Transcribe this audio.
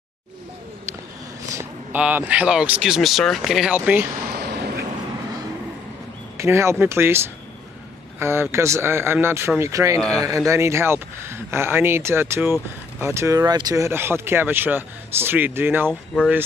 Hello, excuse me, sir. Can you help me? Can you help me, please? Because I'm not from Ukraine and I need help. I need to arrive to the Khotkevych Street. Do you know where is?